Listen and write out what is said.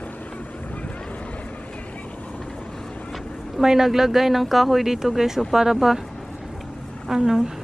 May naglagay ng kahoy dito, guys. So para ba ano.